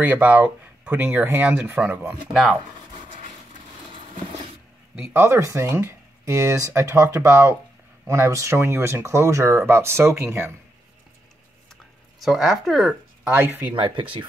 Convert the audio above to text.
About putting your hands in front of them. Now, the other thing is I talked about when I was showing you his enclosure about soaking him. So after I feed my Pixie